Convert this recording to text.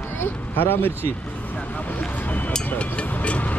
हरा मिर्ची। अच्छा।